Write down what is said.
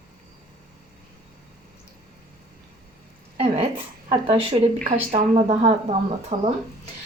Evet. Hatta şöyle birkaç damla daha damlatalım.